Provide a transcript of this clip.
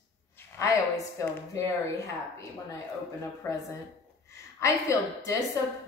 I always feel very happy when I open a present. I feel disappointed.